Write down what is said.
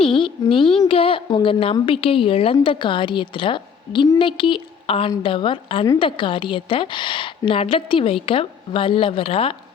நீங்கள் உங்கள் நம்பிக்கை இழந்த காரியத்தில் இன்னைக்கு ஆண்டவர் அந்த காரியத்தை நடத்தி வைக்க வல்லவராக.